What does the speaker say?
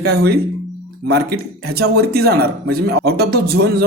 काय होईल? मार्केट ह्याच्यावरती जाणार, म्हणजे मी out of the zone.